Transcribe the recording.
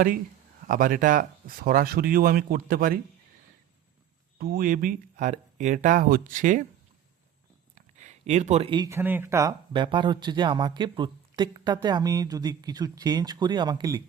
পারি, আবার এটা সরাসরিও আমি করতে পারি 2ab। আর এটা হচ্ছে, এরপর এইখানে একটা ব্যাপার হচ্ছে যে আমাকে প্রত্যেকটাতে আমি যদি কিছু চেঞ্জ করি আমাকে লিখতে।